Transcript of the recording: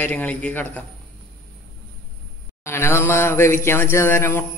കാര്യങ്ങളിലേക്ക് കടക്കാം. അങ്ങനെ നമ്മ വേവിക്കാൻ വെച്ച മുട്ട.